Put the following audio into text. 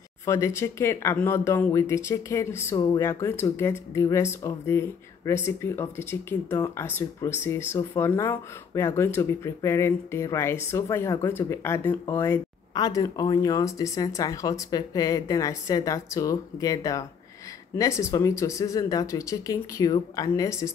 For the chicken, I'm not done with the chicken, so we are going to get the rest of the recipe of the chicken done as we proceed. So for now, we are going to be preparing the rice. So over here, you are going to be adding oil, adding onions, the same time hot pepper, then I set that together. Next is for me to season that with chicken cube, and next is